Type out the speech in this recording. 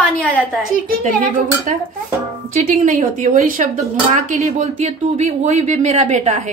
पानी आ जाता है। तर ही बघू, चिटिंग नहीं होती है. वही शब्द माँ के लिए बोलती है तू भी, वही भी मेरा बेटा है.